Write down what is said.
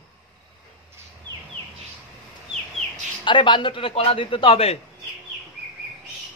আরে বান্দরটারে কলা দিতে তো হবে।